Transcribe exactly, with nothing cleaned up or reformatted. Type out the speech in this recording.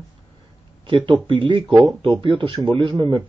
Και το πηλίκο, το οποίο το συμβολίζουμε με